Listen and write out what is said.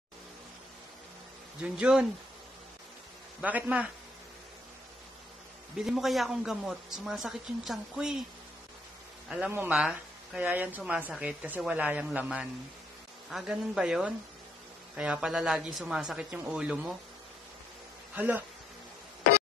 Junjun! Bakit, ma? Bili mo kaya akong gamot. Sumasakit yung tiyan ko eh. Alam mo, ma, kaya yan sumasakit kasi wala yang laman. Ah, ganun ba yon? Kaya pala lagi sumasakit yung ulo mo. Hala!